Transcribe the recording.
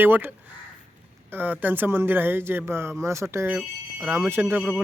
केवट त्यांचं मंदिर आहे, जे मला असं वाटतं रामचंद्र प्रभू.